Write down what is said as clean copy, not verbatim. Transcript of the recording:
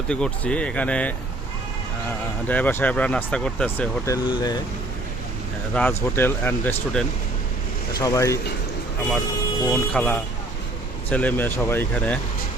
করছি। এখানে ড্রাইভার সাহেবরা নাস্তা করতেছে হোটেলে, রাজ hotel and restaurant. সবাই আমার বোন, খালা, ছেলে মেয়ে সবাই এখানে।